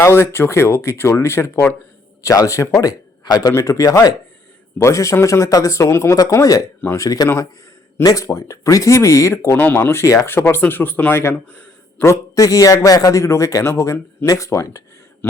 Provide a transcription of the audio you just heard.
ওদের চোখেও কি 40-এর পর চালসে পড়ে, হাইপারমেট্রোপিয়া হয়? বয়সের সঙ্গে সঙ্গে তাদের শ্রবণ ক্ষমতা কমে যায়, মানুষেরই কেন হয়? নেক্সট পয়েন্ট, পৃথিবীর কোনো মানুষই 100% সুস্থ নয় কেন? প্রত্যেকেই এক বা একাধিক রোগে কেন ভোগেন? Next point,